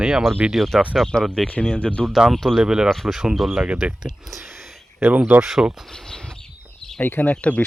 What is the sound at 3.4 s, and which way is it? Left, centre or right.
Speech, centre.